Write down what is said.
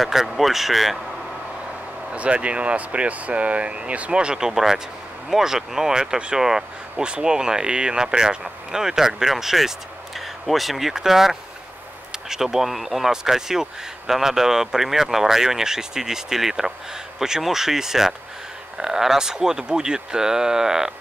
Так как больше за день у нас пресс не сможет убрать. Может, но это все условно и напряжно. Ну и так, берем 6-8 гектар. Чтобы он у нас косил, да надо примерно в районе 60 литров. Почему 60? Расход будет